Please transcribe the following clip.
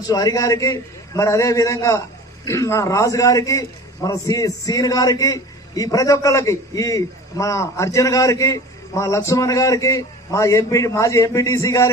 హరి గారికి, మరి అదే విధంగా మా రాజు గారికి, మన సీన్ గారికి, ఈ ప్రతి ఒక్కళ్ళకి, ఈ మా అర్జున్ గారికి, మా లక్ష్మణ్ గారికి, మా మాజీ ఎంపీటీసీ గారికి.